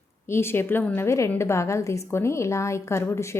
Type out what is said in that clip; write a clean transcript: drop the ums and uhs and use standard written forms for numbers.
ఈ షేప్లో ఉన్నవి రెండు భాగాలు తీసుకొని ఇలా ఈ కర్వ్డ్ షేప్.